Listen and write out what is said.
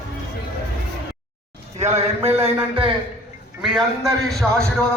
ఇలా ఎమ్మెల్యే అయినంటే మీ అందరి ఆశీర్వాదం.